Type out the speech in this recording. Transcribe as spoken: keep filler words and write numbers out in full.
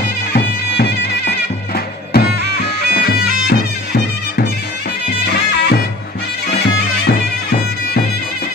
(no speech)